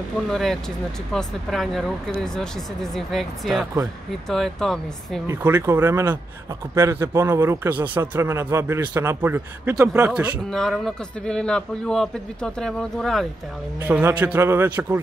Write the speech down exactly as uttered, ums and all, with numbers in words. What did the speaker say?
Puno reči, znači posle pranja ruke da izvrši se dezinfekcija. Tako je. I to je to, mislim. I koliko vremena, ako perete ponovo ruke za sat vremena, dva, bili ste napolju? Pitam praktično. Naravno, kad ste bili napolju, opet bi to trebalo da uradite, ali ne. Što znači treba veća